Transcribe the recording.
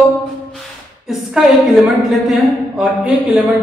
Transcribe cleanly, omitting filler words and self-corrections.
इसका एक एलिमेंट लेते हैं और एक एलिमेंट।